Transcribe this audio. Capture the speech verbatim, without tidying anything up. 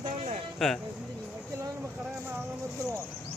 ஆ. வைக்கலாம், நம்ம கடைக்காரன் வாங்காம இருந்துருவோம்.